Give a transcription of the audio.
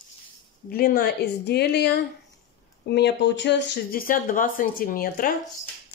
Длина изделия у меня получилась 62 сантиметра.